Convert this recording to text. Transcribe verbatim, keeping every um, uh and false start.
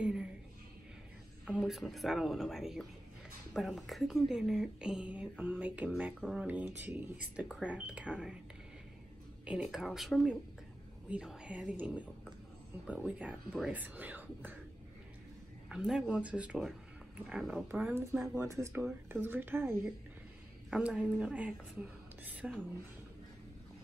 Dinner. I'm whispering because I don't want nobody to hear me. But I'm cooking dinner and I'm making macaroni and cheese, the Kraft kind. And it calls for milk. We don't have any milk, but we got breast milk. I'm not going to the store. I know Brian is not going to the store because we're tired. I'm not even gonna ask him. So.